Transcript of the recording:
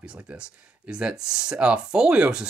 Like this is that Folios'